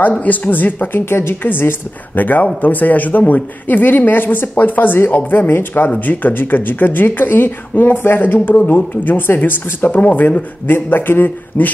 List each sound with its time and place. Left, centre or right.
0.2 s speech: left
10.7 s a man's voice: left